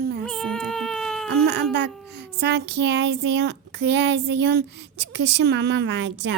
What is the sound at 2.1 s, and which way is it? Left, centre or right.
Speech, right.